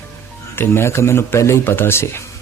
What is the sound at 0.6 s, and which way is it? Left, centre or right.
A man's voice, left.